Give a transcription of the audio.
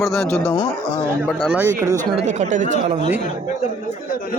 చూద్దాము. బట్ అలాగే ఇక్కడ చూసుకున్నట్టయితే కట్ట అయితే చాలా ఉంది.